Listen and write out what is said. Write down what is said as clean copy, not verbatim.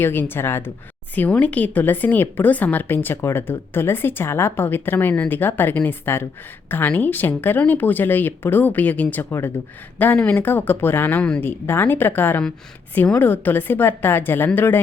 ఉపయోగించరాదు. శివునికి తులసిని ఎప్పుడూ సమర్పించకూడదు. తులసి చాలా పవిత్రమైనదిగా పరిగణిస్తారు. కానీ శంకరుని పూజలో ఎప్పుడూ ఉపయోగించకూడదు. దాని వెనుక ఒక పురాణం ఉంది. దాని ప్రకారం శివుడు తులసి భర్త జలంధరుడైన.